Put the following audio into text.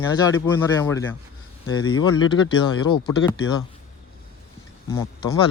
എങ്ങനെ ചാടിപ്പോയെന്ന് അറിയാൻ പാടില്ല. അതായത് ഈ വള്ളിയിട്ട് കെട്ടിയതാ, ഈ റോപ്പിട്ട് കെട്ടിയതാ. മൊത്തം വല.